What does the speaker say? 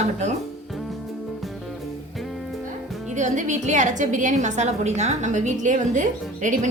ஆகட்டும். இது வந்து வீட்லேயே அரைச்ச பிரியாணி மசாலா பொடி தான். நம்ம வீட்லேயே வந்து ரெடி பண்ணி.